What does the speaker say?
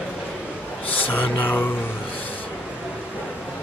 Sanɛut.